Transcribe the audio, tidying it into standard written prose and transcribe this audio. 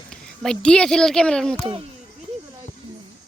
ভাই, DSLR ক্যামেরার মতো।